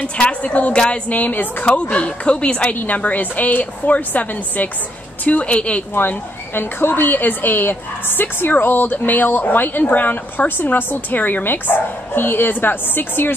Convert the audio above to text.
Fantastic little guy's name is Kobe. Kobe's ID number is A4762881, and Kobe is a 6-year-old male white and brown Parson Russell Terrier mix. He is about 6 years